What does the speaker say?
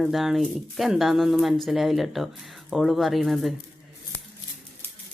ഇതാണ്. എനിക്കെന്താണെന്നൊന്നും മനസ്സിലായില്ല കേട്ടോ ഓള് പറയണത്.